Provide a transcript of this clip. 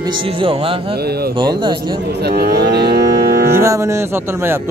Ishingiz yo'qmi axir? Yo'q. Bo'ldi aka. 20 million sotilmayapti.